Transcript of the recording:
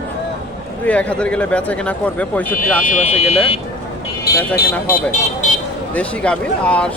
2-1 হাজার গেলে বেচা কেনা করবে, 65-র আশেপাশে গেলে বেচা কেনা হবে। দেশি গাভী। আর।